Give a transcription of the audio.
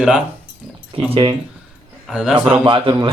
Key chain. அதுதான். அப்புறம் பாத்ரூம்ல.